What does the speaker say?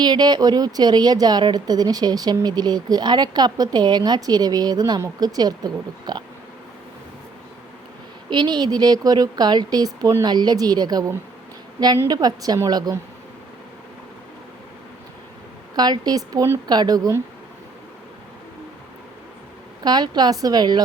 ഇവിടെ ഒരു ചെറിയ ജാറെടുത്തതിന് ശേഷം ഇതിലേക്ക് അര കപ്പ് തേങ്ങ ചിരവിയത് നമുക്ക് ചേർത്ത് കൊടുക്കാം. ഇനി ഇതിലേക്കൊരു 1/4 ടീസ്പൂൺ നല്ല ജീരകവും 2 പച്ചമുളകും 1/4 ടീസ്പൂൺ കടുകും 1/4 ഗ്ലാസ് വെള്ളവും.